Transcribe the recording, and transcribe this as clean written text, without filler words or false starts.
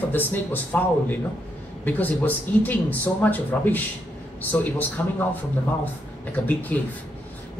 Of the snake was foul, because it was eating so much of rubbish. So it was coming out from the mouth like a big cave.